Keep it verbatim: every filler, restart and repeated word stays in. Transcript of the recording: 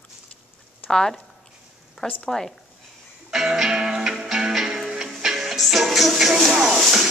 Todd, press play. So come on.